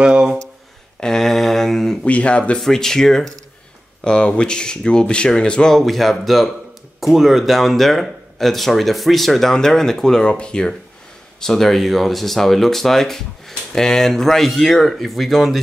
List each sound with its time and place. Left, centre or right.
0.0 s speech: centre
1.0 s a sound: centre
2.0 s speech: left
2.6 s speech: centre